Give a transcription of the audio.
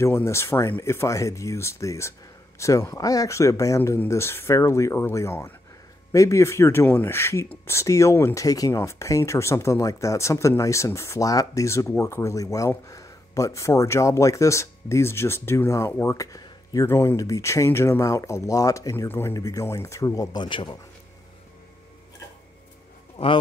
Doing this frame if I had used these. So I actually abandoned this fairly early on. Maybe if you're doing a sheet steel and taking off paint or something like that, something nice and flat, these would work really well. But for a job like this, these just do not work. You're going to be changing them out a lot, and you're going to be going through a bunch of them. I